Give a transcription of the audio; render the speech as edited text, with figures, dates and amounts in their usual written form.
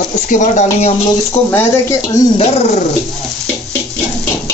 उसके बाद डालेंगे हम लोग इसको मैदे के अंदर।